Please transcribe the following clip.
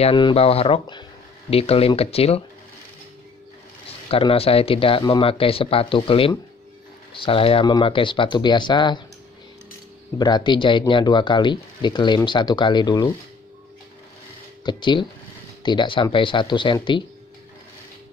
Bawah rok di kelim kecil, karena saya tidak memakai sepatu kelim, saya memakai sepatu biasa, berarti jahitnya dua kali, dikelim satu kali dulu, kecil, tidak sampai 1 cm.